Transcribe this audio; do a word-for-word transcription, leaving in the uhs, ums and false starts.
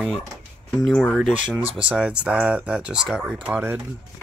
Any newer additions besides that, that just got repotted.